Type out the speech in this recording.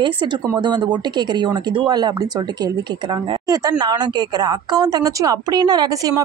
பேசிட்டு இருக்கும்போது வந்து ஒட்டு கேட்குறியோ, உனக்கு இதுவா இல்லை அப்படின்னு சொல்லிட்டு கேள்வி கேட்குறாங்க. தான் நானும் கேட்குறேன், அக்காவும் தங்கச்சியும் அப்படி என்ன ரகசியமாக